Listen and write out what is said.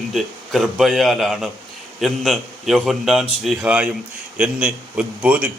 കൃപയാലാണ് എന്ന് യോഹന്നാൻ ശ്ലീഹായും എന്നെ ഉദ്ബോധിപ്പിക്കുന്നു.